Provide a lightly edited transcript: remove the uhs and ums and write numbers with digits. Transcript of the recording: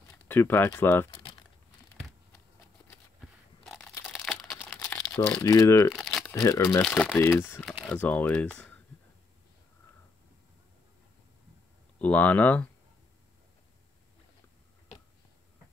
Two packs left. So you either hit or miss with these, as always. Lana.